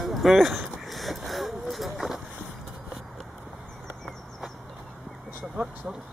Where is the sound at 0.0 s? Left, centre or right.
Centre.